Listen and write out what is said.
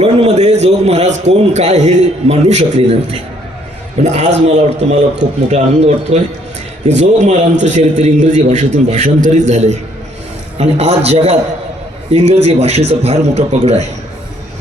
पोलंडमध्ये जोग महाराज कोण काय हे मांडू शकले नव्हते. पण आज मला वाटतं, मला खूप मोठा आनंद वाटतोय की जोग महाराजांचं चरित्र इंग्रजी भाषेतून भाषांतरित झाले आणि आज जगात इंग्रजी भाषेचं फार मोठं पगड आहे.